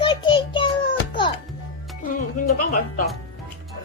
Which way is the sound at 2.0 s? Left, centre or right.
Left.